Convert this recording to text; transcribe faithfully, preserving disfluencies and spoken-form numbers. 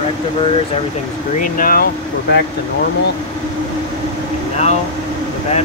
Direct diverters, everything's green now. We're back to normal. And now the battery.